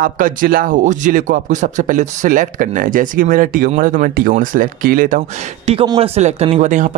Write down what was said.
आपका जिला हो उस जिले को आपको सबसे पहले तो सिलेक्ट करना है। जैसे कि मेरा टीकमगढ़ है तो मैं टीकमगढ़ सेलेक्ट कर लेता हूँ। टीकमगढ़ सेलेक्ट करने के बाद यहाँ पर।